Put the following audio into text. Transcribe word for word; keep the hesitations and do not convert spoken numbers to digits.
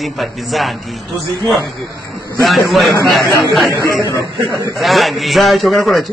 Zimpadde zange. Tuzinywa. Zange. Zaki ogenda kukola ki?